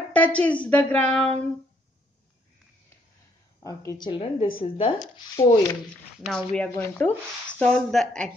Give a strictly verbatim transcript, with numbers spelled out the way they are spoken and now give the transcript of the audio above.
Touches the ground. Okay, children, this is the poem. Now we are going to solve the